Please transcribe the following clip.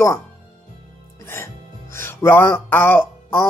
Run out.